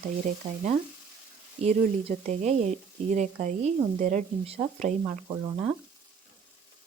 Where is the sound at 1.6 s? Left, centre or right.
Right.